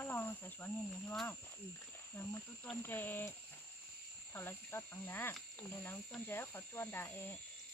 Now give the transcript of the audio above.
Lo sẽ xóa nhìn đúng không? Rồi một tôi tuân chế thầu là tao tặng nè, để làm tuân chế khó tuân đại.